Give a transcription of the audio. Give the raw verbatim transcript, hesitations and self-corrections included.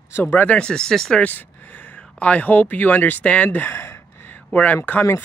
So brothers and sisters, I hope you understand where I'm coming